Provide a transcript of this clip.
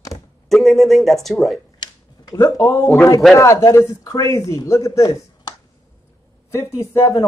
Ding, ding, ding, ding. That's two right. Look, oh my God, that is crazy. Look at this. 57.